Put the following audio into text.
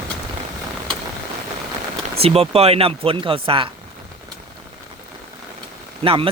สิบ่ปล่อยน้ำฝนเข้าสระ น้ำมัน